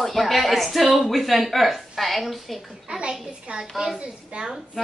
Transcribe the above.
Oh, yeah, Okay, it's still within Earth. Alright, I'm gonna say completely. I like this couch because it's bouncy.